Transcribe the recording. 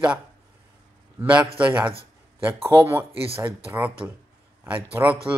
Merkt euch eins, der Como ist ein Trottel. Ein Trottel.